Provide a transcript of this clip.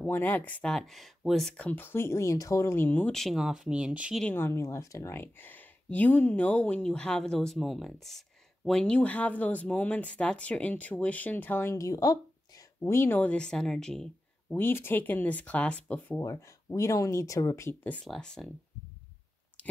One ex that was completely and totally mooching off me and cheating on me left and right. You know when you have those moments. When you have those moments, that's your intuition telling you, oh, we know this energy. We've taken this class before. We don't need to repeat this lesson.